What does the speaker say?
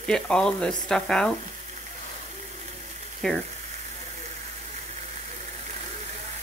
Get all this stuff out. Here.